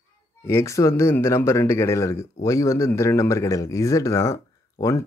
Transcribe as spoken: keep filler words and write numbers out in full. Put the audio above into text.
X வந்து இந்த number ரெண்டுக்கு இடையில இருக்குது, ஒய் வந்து இந்த ரெண்டு நம்பருக்கு இடையில இருக்குது, இசட் தான் ஒன்.